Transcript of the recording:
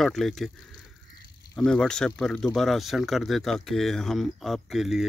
लेके हमें व्हाट्सएप पर दोबारा सेंड कर दे ताकि हम आपके लिए।